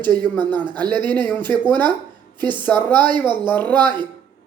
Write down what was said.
ചെയ്യുമെന്നാണ്. അല്ലദീന യുൻഫിഖൂന ഫി സറായി വല്ലറായി.